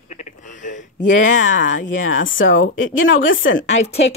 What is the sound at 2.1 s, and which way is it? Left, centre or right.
Speech, left.